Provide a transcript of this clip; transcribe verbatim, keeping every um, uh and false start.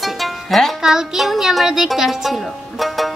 হ্যাঁ, কালকে উনি আমার দেখতে আসছিল।